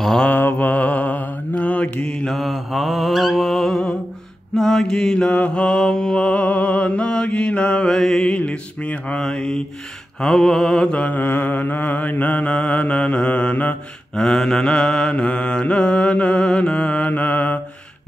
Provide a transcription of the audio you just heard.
Hava nagila hava nagila hava nagila veylismi hay hava da na na na na na na na na na na na na na na.